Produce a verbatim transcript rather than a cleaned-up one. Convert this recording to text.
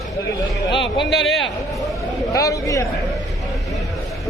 હા, પંદર એક છ રૂપિયા.